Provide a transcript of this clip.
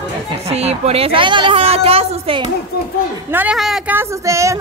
Sí, por eso. Ay, no les haga caso usted. No les haga caso usted.